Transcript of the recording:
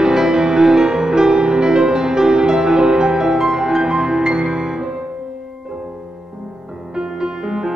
(no speech)